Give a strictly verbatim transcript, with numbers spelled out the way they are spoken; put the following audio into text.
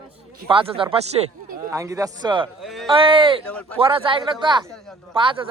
पाच हजार पाचशे. आणखी जास्त. अय, पोराचं ऐकलं का? पाच हजार.